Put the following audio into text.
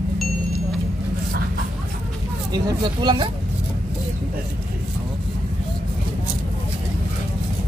Ini saya punya tulang kan?